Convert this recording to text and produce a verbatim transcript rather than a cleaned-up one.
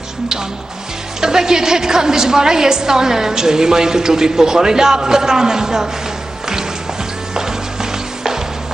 Չեմ տանում։ Տվեք, եթե այդքան դժվար է, ես տանեմ։ Չէ, հիմա ինքը ճուտի փոխարեն Լավ, կտանեմ, լավ։